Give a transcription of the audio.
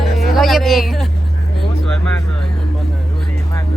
เราเย็บเอง โอ้สวยมากเลยดูดีมากเลย